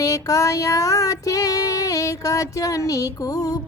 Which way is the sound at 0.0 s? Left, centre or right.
Left.